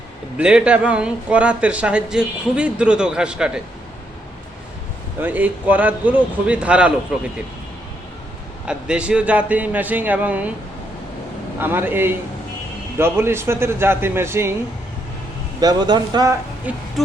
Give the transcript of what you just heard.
Blade এবং করাতের সাহায্যে খুবই দ্রুত ঘাস কাটে এবং এই করাতগুলো খুবই ধারালো প্রকৃতির। আর দেশীয় জাতি মেশিন এবং আমার এই ডবল ইস্পাতের জাতি মেশিন ব্যবধানটা একটু।